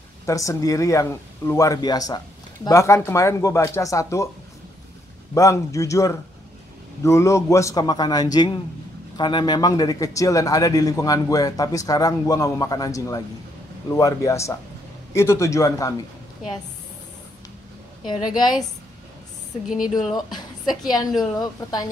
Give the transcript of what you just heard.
Tersendiri yang luar biasa. Bahkan kemarin gue baca satu, "Bang, jujur, dulu gue suka makan anjing karena memang dari kecil dan ada di lingkungan gue. Tapi sekarang gue nggak mau makan anjing lagi." Luar biasa. Itu tujuan kami. Yes. Ya udah guys, segini dulu. Sekian dulu pertanyaan.